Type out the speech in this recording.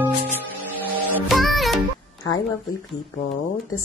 Hi lovely people, this